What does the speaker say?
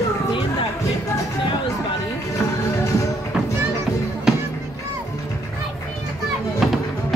Xander, careful the flowers, buddy.